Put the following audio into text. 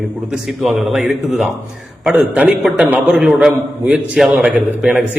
கொடுத்து சீட்டு வாங்குறதெல்லாம் இருக்குது தான். பட் அது தனிப்பட்ட நபர்களோட முயற்சியால் நடக்கிறது. இப்போ எனக்கு.